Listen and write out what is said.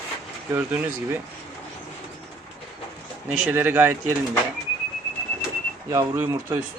Gördüğünüz gibi neşeleri gayet yerinde. Yavru yumurta üstü.